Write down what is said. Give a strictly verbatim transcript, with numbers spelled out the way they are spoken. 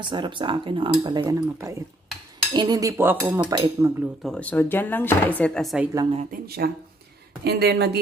Masarap sa akin ang ampalaya na mapait. And hindi po ako mapait magluto. So, dyan lang siya. I-set aside lang natin siya. And then, mag